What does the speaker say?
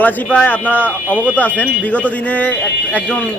গলাচিপায় আপনারা অবগত আছেন, বিগত দিনে একজন